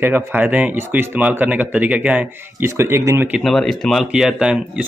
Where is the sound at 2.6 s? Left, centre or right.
Right.